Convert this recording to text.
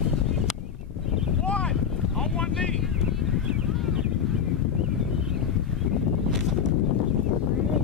One on one knee.